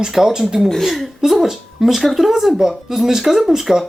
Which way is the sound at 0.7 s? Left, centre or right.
Centre.